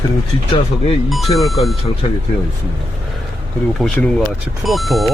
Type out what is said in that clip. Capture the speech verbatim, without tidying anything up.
그리고 뒷좌석에 이 채널까지 장착이 되어 있습니다. 그리고 보시는 것 같이 full auto.